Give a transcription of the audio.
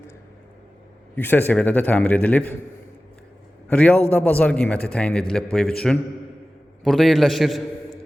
Yüksək səviyyədə də təmir edilib. Realda bazar qiyməti təyin edilib bu ev üçün. Burada yerləşir.